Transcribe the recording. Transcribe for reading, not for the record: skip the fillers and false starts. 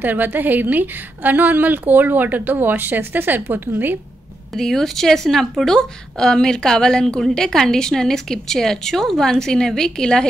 తర్వాత హెయిర్ని normal cold వాటర్తో వాష్ చేస్తే సరిపోతుంది. ఇది యూస్ చేసినప్పుడు మీరు కావాలనుకుంటే కండిషనర్ని స్కిప్ చేయొచ్చు. Once in a week ఇలా.